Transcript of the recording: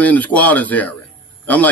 In the squatters area. I'm like,